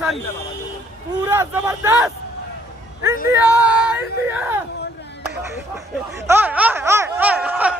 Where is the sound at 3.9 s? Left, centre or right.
Centre.